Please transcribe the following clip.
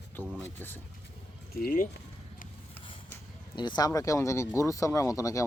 তো মনে হইতেছে। কি? এই চামড়া কেমন জানি গরুর চামড়ার মতো না কেমন।